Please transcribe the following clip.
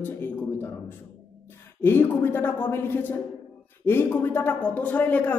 এই কবিতার অংশ। এই কবিতাটা কবে লিখেছেন? এই কবিতাটা কত সালে লেখা?